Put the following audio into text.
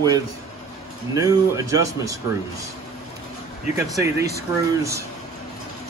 With new adjustment screws. You can see these screws.